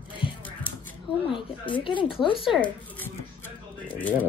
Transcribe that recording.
Oh my god, you're getting closer. You're gonna